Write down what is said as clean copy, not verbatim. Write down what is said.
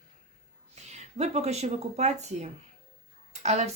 Ви поки що в окупації, але